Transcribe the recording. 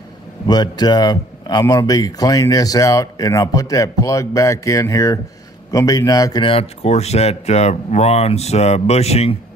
But I'm going to be cleaning this out, and I'll put that plug back in here. Going to be knocking out, of course, that bronze bushing.